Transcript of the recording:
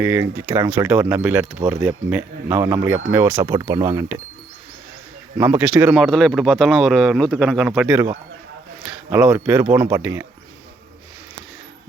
விற்கிறாங்கன்னு சொல்லிட்டு ஒரு நம்பிக்கையில் எடுத்து போகிறது. எப்பவுமே நம்மளுக்கு எப்பவுமே ஒரு சப்போர்ட் பண்ணுவாங்கன்ட்டு. நம்ம கிருஷ்ணகிரி மாவட்டத்தில் எப்படி பார்த்தாலும் ஒரு நூற்றுக்கணக்கான பட்டி இருக்கும். நல்லா ஒரு பேர் போகணும் பட்டிங்க.